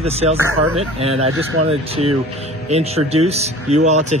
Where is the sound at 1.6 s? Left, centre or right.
Centre.